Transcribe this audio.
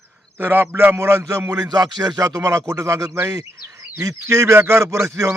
तर आपल्या मुलांचं मुलींचं अक्षरशः तुम्हाला खोटं सांगत नाही, इतकी बेकार परिस्थिती होणार.